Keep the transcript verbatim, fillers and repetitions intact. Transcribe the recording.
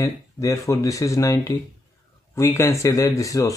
Therefore this is ninety. We can say that this is also.